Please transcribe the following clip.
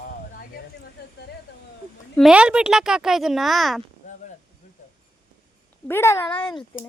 ಮೇಲ್ ಬಿಡ್ಲಕ್ಕ ಅಕ್ಕ ಇದನ್ನ? ಬಿಡಲ್ಲ, ನಾನೇನಿರ್ತೀನಿ.